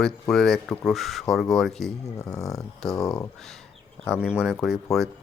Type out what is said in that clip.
ফরিদপুরের এক টুকরো স্বর্গ আর কি। তো আমি মনে করি ফরিদপুর।